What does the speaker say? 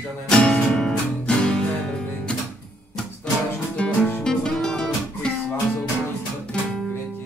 Dané smutný, smutné vrby, staré žlutové náhrobky s vázou plných mrtvých květin.